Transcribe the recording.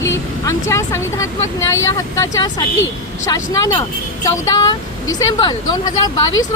आमच्या संविधानात्मक न्याय हक्काच्यासाठी शासनानं 14 डिसेंबर 2022.